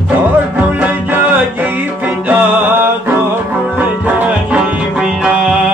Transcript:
تو ڈل جاجی فدا، تو ڈل جاجی فدا۔